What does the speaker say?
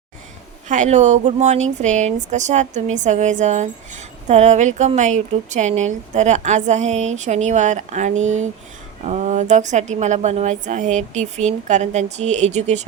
Hello, good morning friends, कशा आहात तुम्ही सगळेजण? तर welcome my YouTube channel. तर आज आहे शनिवार आणि दक्षसाठी मला बनवायचं आहे टिफिन, कारण त्यांची एज्युकेशन.